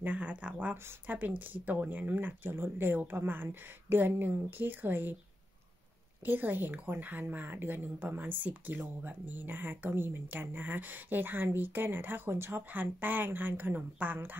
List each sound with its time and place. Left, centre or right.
0.0 s a woman's voice: right
6.2 s a woman's voice: right